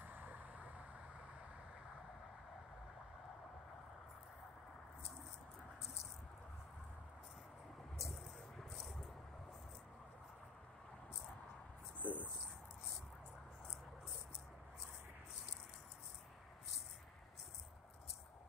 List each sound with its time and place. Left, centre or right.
0.0 s vehicle: right
8.0 s rattle: centre
12.0 s a sound: left